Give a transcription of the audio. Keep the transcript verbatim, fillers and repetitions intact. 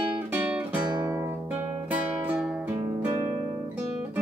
(no speech)